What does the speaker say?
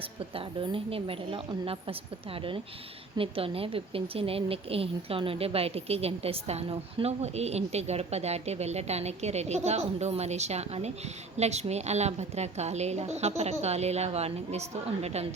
పసుపు తాడుని, నీ మెడలో ఉన్న పసుపు తాడుని నీతోనే విప్పించి నేను నీకు ఈ ఇంట్లో నుండి బయటికి గెంటేస్తాను. నువ్వు ఈ ఇంటి గడప దాటి వెళ్ళటానికి రెడీగా ఉండు మనీషా అని లక్ష్మి అలా భద్రకాళీలా అపరకాళీలా వార్నింగ్ ఇస్తూ ఉండటంతో.